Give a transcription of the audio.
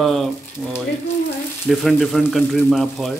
Different different কান্ট্রির map হয়।